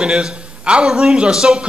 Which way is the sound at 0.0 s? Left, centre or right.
Centre.